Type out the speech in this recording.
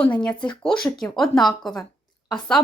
Наповнення цих кошиків однакове, а сам